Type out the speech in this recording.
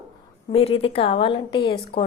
మీరు ఇది కావాలంటే వేసుకోండి.